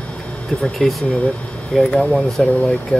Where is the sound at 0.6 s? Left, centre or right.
Centre.